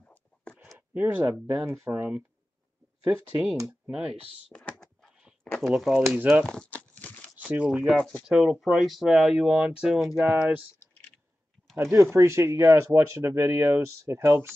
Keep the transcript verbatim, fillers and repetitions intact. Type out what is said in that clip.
Here's that Ben from fifteen. Nice. We'll look all these up. See what we got for total price value onto them, guys. I do appreciate you guys watching the videos. It helps.